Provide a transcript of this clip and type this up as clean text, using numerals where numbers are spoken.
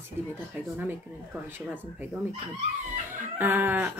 اسید معده پیدا نمی‌کنین، کاهش وزن پیدا می‌کنین.